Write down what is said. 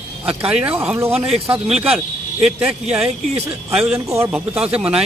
अधिकारी रहे और हम लोगों ने एक साथ मिलकर ये तय किया है कि इस आयोजन को और भव्यता से मनाएं।